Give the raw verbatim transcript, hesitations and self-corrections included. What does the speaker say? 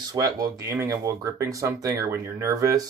Sweat while gaming and while gripping something or when you're nervous.